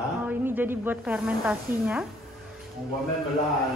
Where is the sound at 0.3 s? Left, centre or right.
Centre.